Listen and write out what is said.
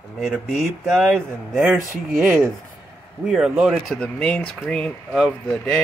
I made a beep, guys, and there she is. We are loaded to the main screen of the day.